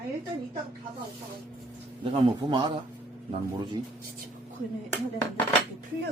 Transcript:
아, 일단 이따가 봐봐, 오빠가. 내가 뭐 보면 알아? 난 모르지. 치치포코 해야 되는데 이게 풀려.